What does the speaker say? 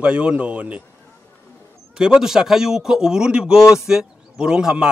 Ngo ayonone. Twebwe dushaka yuko Uburundi bwose buronka amazi.